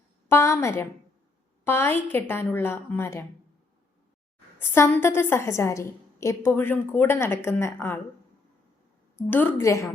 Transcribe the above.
പാമരം, പായ് കെട്ടാനുള്ള മരം. സന്തത സഹചാരി, എപ്പോഴും കൂടെ നടക്കുന്ന ആൾ. ദുർഗ്രഹം.